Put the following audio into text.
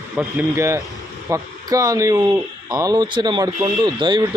But ನಿಮಗೆ ಪಕ್ಕಾ ನೀವು ಆಲೋಚನೆ ಮಾಡಿಕೊಂಡು ದಯವಿಟ್ಟು.